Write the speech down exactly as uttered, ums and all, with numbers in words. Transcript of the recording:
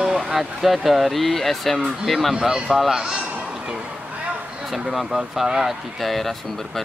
Ada dari S M P Mambaul Falah itu. S M P Mambaul Falah di daerah Sumber Baru.